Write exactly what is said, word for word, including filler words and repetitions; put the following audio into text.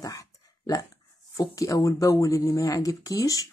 تحت، لا، فكي أول بأول اللي ما يعجبكيش.